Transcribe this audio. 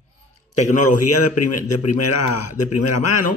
Tecnología de primera mano.